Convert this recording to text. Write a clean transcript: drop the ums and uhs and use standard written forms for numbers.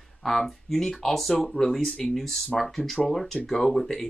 Yuneec also released a new smart controller to go with the